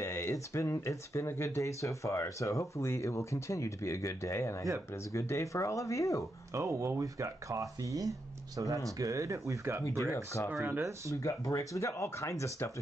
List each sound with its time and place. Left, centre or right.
0.0 s speech: left
6.5 s speech: right
10.5 s speech: right
11.1 s speech: left